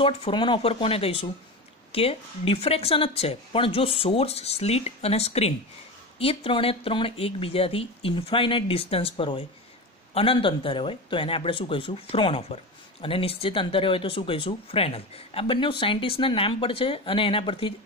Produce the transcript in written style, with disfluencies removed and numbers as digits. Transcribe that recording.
Short Fraunhofer કોને કહીશું કે ડિફ્રેક્શન જ છે, પણ જો સોર્સ, સ્લીટ અને સ્ક્રીન એ ત્રણે ત્રણ એકબીજાથી ઇન્ફાઇનાઇટ ડિસ્ટન્સ પર હોય, અનંત અંતરે હોય, તો એને આપણે શું કહીશું? ફ્રોનહોફર. અને નિશ્ચિત અંતરે હોય તો શું કહીશું? ફ્રેનલ. આ બંને સાયન્ટિસ્ટના નામ પર છે અને એના પરથી જ.